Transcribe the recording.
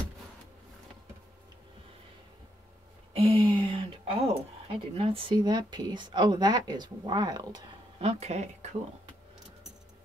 And, oh, I did not see that piece. Oh, that is wild. Okay, cool.